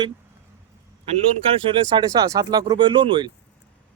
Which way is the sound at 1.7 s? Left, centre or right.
Centre.